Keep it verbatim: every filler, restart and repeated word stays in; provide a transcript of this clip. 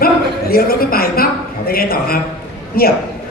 ปั๊บเลี้ยวรถเข้าไปปั๊บแล้วไงต่อครับ เงียบ